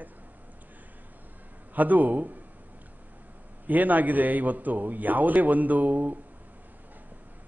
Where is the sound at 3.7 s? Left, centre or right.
Right.